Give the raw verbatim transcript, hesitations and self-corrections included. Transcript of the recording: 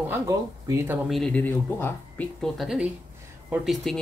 Angle, pwede ta mamili diri og duha, pick two ta diri or testing.